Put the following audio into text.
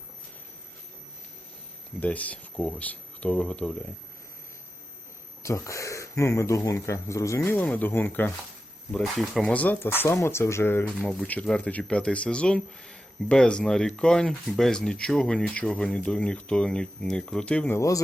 Десь в когось, хто виготовляє. Так, ну, медогонка зрозуміло, медогонка братів Хамаза, та сама, це вже, мабуть, четвертий чи п'ятий сезон. Без нарікань, без нічого, нічого ніхто не крутив, не лазив.